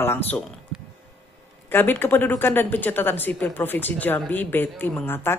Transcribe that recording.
Langsung. Kabid Kependudukan dan Pencatatan Sipil Provinsi Jambi, Betty, mengatakan.